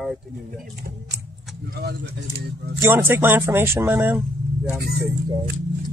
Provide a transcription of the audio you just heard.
Hard to get that. Do you want to take my information, my man? Yeah, I'm gonna take that.